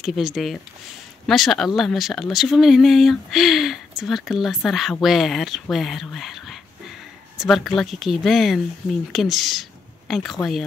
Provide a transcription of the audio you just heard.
كيفاش داير، ما شاء الله ما شاء الله. شوفوا من هنايا تبارك الله، صراحة واعر واعر واعر واعر، تبارك الله كي كيبان، ما يمكنش، incroyable.